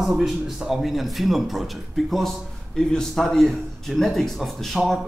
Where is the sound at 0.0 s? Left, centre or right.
Centre.